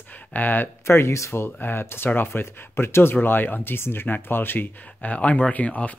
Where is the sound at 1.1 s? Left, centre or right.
Left.